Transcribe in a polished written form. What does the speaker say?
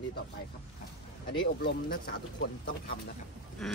นี่ต่อไปครับ อันนี้อบรมนักศึกษาทุกคนต้องทำนะครับ